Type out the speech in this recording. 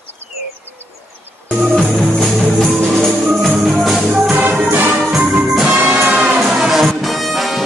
(no speech)